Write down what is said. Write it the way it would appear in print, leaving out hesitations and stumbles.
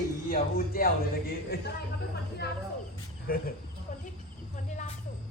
เหี้ยพูดแจ้วเลยตะกี้ อะไรเขาเป็นคนที่ราบสูง คนที่ราบสูง